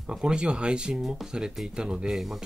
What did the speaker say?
この日は配信もされていたので、